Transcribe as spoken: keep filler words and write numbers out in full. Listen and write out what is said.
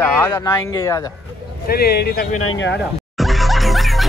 आजा ना आएंगे आजा। तेरी एडी तक भी नहीं आएंगे आजा।